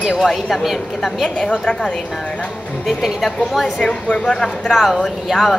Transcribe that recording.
Llegó ahí también, que también es otra cadena, ¿verdad? De Estelita, cómo de ser un pueblo arrastrado, liado.